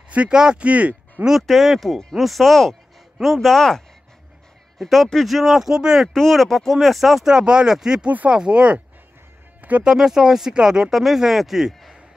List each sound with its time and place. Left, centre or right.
0.3 s speech: centre
1.2 s speech: centre
6.1 s speech: centre; by 8.8 s right
9.6 s music: right
9.8 s speech: centre